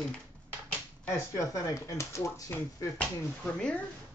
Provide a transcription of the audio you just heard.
SP Authentic and 14-15 Premier.